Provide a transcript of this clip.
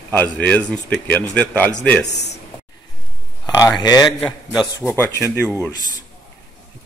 Às vezes nos pequenos detalhes desses. A rega da sua patinha de urso.